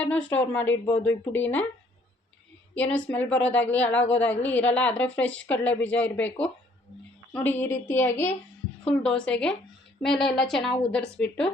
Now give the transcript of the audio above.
Store ಮಾಡಿಡ್ಬೋದು ಈ ಪುಡಿನ. ಏನೂ ಸ್ಮೆಲ್ ಬರೋದಾಗಲಿ ಹಾಳಾಗೋದಾಗಲಿ ಇರಲ್ಲ. ಆದರೆ ಫ್ರೆಶ್ ಕಡಲೆ ಬೀಜ ಇರಬೇಕು. ನೋಡಿ, ಈ ರೀತಿಯಾಗಿ ಫುಲ್ ದೋಸೆಗೆ ಮೇಲೆ ಎಲ್ಲ ಚೆನ್ನಾಗಿ ಉದುರಿಸ್ಬಿಟ್ಟು.